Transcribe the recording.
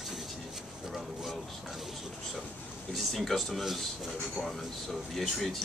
Activity around the world and also to some existing customers' requirements. So the A380